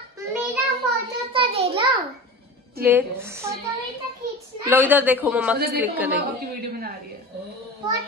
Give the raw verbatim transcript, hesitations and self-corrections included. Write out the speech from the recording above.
मेरा फोटो तो ले लो। ले फोटो भी तो खींचना। लो इधर देखो, मम्मा क्लिक करेगी। आपकी वीडियो बना रही है।